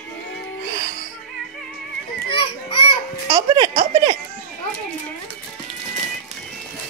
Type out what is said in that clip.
Open it, open it. Open.